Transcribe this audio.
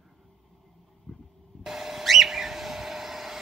(no speech)